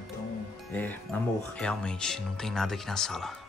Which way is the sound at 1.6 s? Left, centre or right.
Centre.